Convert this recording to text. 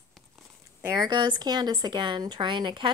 There goes Candace again, trying to catch.